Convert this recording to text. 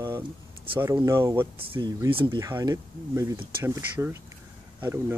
So I don't know what's the reason behind it. Maybe the temperature. I don't know.